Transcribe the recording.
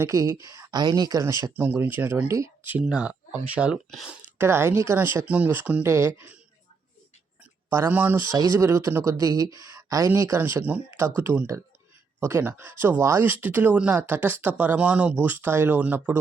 మనకి అయనీకరణ శక్మం గురించినటువంటి చిన్న అంశాలు. ఇక్కడ అయనీకరణ శక్మం చూసుకుంటే పరమాణు సైజు పెరుగుతున్న కొద్దీ అయనీకరణ శక్మం తగ్గుతూ ఉంటుంది. ఓకేనా? సో వాయు స్థితిలో ఉన్న తటస్థ పరమాణు భూస్థాయిలో ఉన్నప్పుడు.